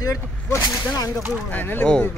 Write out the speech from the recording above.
எடுத்து போட்டு அங்கே போய். ஓ.